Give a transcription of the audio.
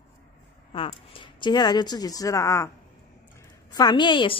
啊，接下来就自己织了啊，反面也是。